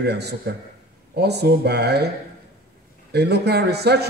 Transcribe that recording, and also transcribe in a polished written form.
Nsukka. Also by a local research.